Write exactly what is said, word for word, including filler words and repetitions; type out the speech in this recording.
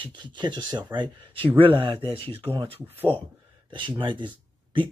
She, she catch herself, right? She realized that she's going too far, that she might just beat.